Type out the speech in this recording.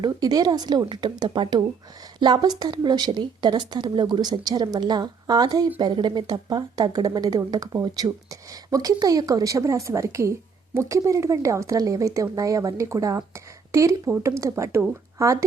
ఇదే రాశిలో ఉండటంతో పాటు లాభస్థానంలో శని, ధనస్థానంలో గురు సంచారం వల్ల ఆదాయం పెరగడమే తప్ప తగ్గడం అనేది ఉండకపోవచ్చు. ముఖ్యంగా ఈ యొక్క వృషభ రాశి వారికి ముఖ్యమైనటువంటి అవసరాలు ఏవైతే ఉన్నాయో అవన్నీ కూడా తీరిపోవటంతో పాటు ఆర్థిక